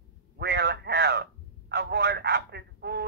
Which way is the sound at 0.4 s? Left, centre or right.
Right.